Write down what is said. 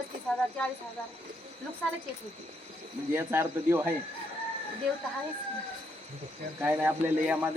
35,000, 40,000 नुकसानच येत होती. म्हणजे याचा अर्थ देव आहे. देव तर आहेच. काय नाही, आपल्याला या.